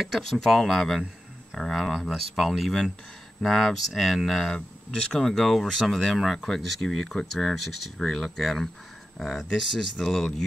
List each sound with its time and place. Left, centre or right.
0.0 s speech: centre
6.1 s speech: centre